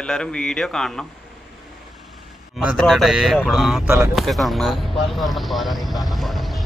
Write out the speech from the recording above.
എല്ലാവരും വീഡിയോ കാണണം. അതിന്റെ ഇടയിൽ കൂടെ തലക്കെ കാണുന്നത്. പാലം എന്ന് പറയുന്ന പാലാണ് ഈ കാണുന്ന പാലം.